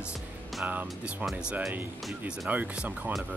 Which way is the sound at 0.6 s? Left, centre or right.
Centre.